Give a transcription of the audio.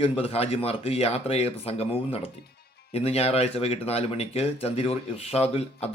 9 ഹാജിമാർക്ക് യാത്രയയപ്പ് സംഗമവും നടത്തി. ഇന്ന് ഞായറാഴ്ച വൈകിട്ട് 4 മണിക്ക് ചന്തിരൂർ ഇർഷാദുൽ.